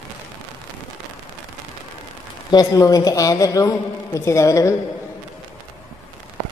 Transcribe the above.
Let's move into another room which is available.